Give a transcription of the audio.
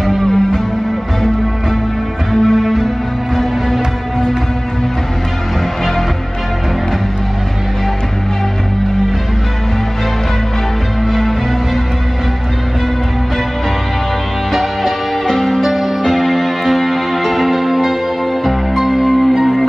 (no speech)